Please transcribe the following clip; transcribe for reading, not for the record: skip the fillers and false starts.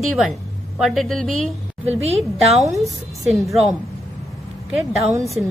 21. What it will be? It will be Down's syndrome. Okay, Down syndrome.